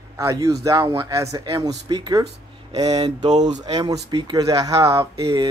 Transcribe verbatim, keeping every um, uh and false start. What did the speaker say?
I use that one as an ammo speakers, and those ammo speakers I have is.